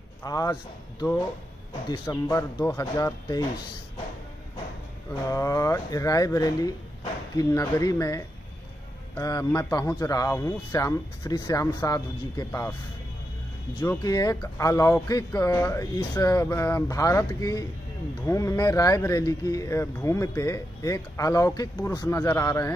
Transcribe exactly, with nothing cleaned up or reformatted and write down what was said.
आज दो दिसंबर दो हज़ार तेईस रायबरेली की नगरी में आ, मैं पहुंच रहा हूं श्याम श्री श्याम साधु जी के पास, जो कि एक अलौकिक इस भारत की भूमि में, रायबरेली की भूमि पे एक अलौकिक पुरुष नज़र आ रहे हैं।